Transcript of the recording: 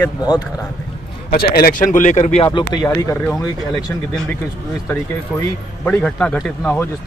बहुत खराब है। अच्छा, इलेक्शन को लेकर भी आप लोग तैयारी कर रहे होंगे कि इलेक्शन के दिन भी इस तरीके कोई बड़ी घटना घटित ना हो जिस।